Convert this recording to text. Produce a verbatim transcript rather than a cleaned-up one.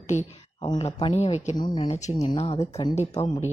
அவங்கள பணிய வைக்கணும்னு நினச்சிங்கன்னா அது கண்டிப்பாக முடியும்.